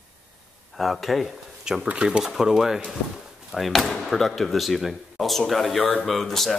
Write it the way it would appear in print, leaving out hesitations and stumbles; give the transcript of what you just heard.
Okay, jumper cables put away. I am being productive this evening. Also got a yard mowed this